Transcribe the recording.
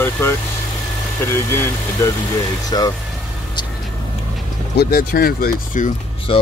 The clutch, hit it again, it does engage. So what that translates to, so.